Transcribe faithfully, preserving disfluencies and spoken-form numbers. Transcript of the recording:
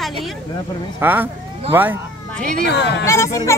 Salir. ¿Ah? Bye. Sí, dijo. Pero sí.